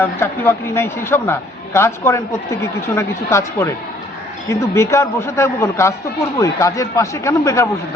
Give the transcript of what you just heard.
চাকরি বাকরি নাই সেই সব না, কাজ করেন প্রত্যেকে, কিছু না কিছু কাজ করেন, কিন্তু বেকার বসে থাকবো কেন? কাজ তো করবোই, কাজের পাশে কেন বেকার বসে থাকবো?